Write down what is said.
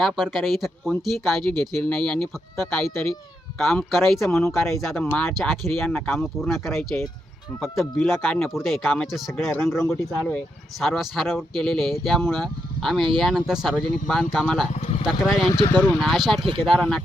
या प्रकारे इथं कोणतीही काळजी घेतलेली नाही आणि फक्त काहीतरी काम करायचं म्हणून करायचं. आता मार्च अखेरी यांना कामं पूर्ण करायचे आहेत, फक्त बिलं काढण्यापुरते हे कामाचं सगळं रंगरंगोटी चालू आहे, सारवासारव केलेले आहे. त्यामुळं आम्ही यानंतर सार्वजनिक बांधकामाला तक्रार यांची करून अशा ठेकेदारांना.